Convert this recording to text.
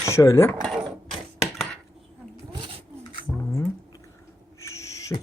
Şöyle. Şu.